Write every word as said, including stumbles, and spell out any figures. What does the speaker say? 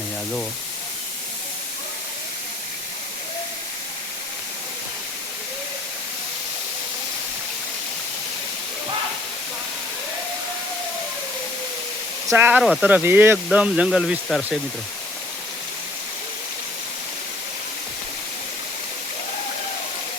અહીંયા જુઓ. ચારો તરફ એકદમ જંગલ વિસ્તાર છે મિત્રો.